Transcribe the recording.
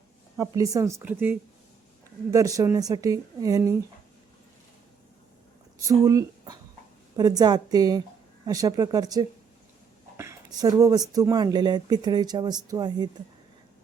आपली संस्कृती दर्शवण्यासाठी यांनी चूल, परत जाते, अशा प्रकारचे सर्व वस्तू मांडलेल्या आहेत. पितळेच्या वस्तू आहेत.